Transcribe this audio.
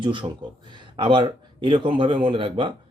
জোড় সংখ্যক। আবার এরকমভাবে মনে রাখবা।